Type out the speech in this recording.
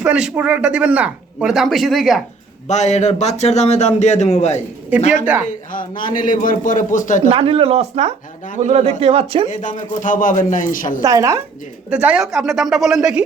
Spanish পোটারটা দিবেন না, ওর দাম বেশি দেখা। ভাই, এটার বাচ্চার দামে দাম দিয়ে দেবো ভাই। এই পেয়ারটা? হ্যাঁ, না নিলে পরে পস্তাইতে না নিলে লস না? হ্যাঁ, না নিলে বন্ধুরা দেখতে পাচ্ছেন। এই দামে কোথাও পাবেন না ইনশাল্লাহ। তাই না? জি। তো যাই হোক, আপনার দামটা বলেন দেখি।